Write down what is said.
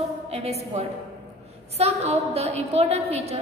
MS Word. Some of the important features.